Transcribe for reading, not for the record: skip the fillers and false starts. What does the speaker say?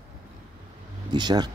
Di certo.